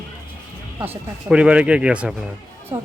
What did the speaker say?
পাশে থাকতে। পরিবারে কে কে আছে আপনার?